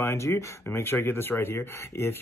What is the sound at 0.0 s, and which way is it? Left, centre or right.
Speech, left.